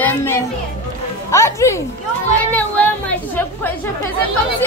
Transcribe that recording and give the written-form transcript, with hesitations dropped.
Audrey, je faisais comme si.